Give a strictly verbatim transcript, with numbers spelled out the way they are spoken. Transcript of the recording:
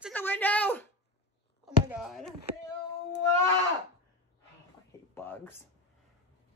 It's in the window! Oh my god. Ew. Ah! I hate bugs.